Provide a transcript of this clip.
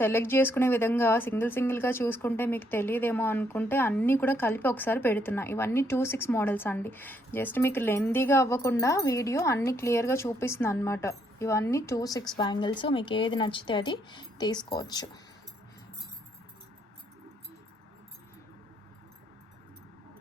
Select చేసుకునే విధంగా single సింగిల్గా చూసుకుంటే మీకు తెలియదేమో అనుకుంటే అన్నీ కూడా కలిపి ఒకసారి పెడుతున్నా. ఇవన్నీ 2-6 మోడల్స్ అండి. జస్ట్ మీకు లెందీగా అవ్వకుండా వీడియో అన్నీ క్లియర్గా చూపిస్తుంది అనమాట. ఇవన్నీ 2-6 బ్యాంగిల్స్. మీకు ఏది నచ్చితే అది తీసుకోవచ్చు.